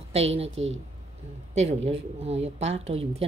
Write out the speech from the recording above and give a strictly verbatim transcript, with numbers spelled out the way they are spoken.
Cây nó chỉ tê rồi yo ba cho dù thiên.